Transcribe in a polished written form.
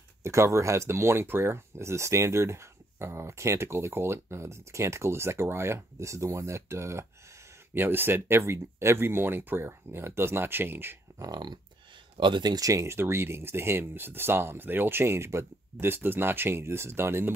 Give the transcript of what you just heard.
The cover has the morning prayer. This is a standard canticle, they call it. The canticle of Zechariah. This is the one that is said every morning prayer. You know, it does not change. Other things change. The readings, the hymns, the psalms, they all change, but this does not change. This is done in the